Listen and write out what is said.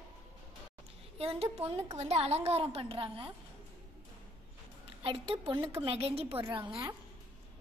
இது வந்து பொண்ணுக்கு வந்து அலங்காரம் பண்ணுறாங்க. அடுத்து பொண்ணுக்கு மெகந்தி போடுறாங்க.